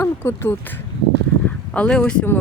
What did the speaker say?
Тут. Але ось.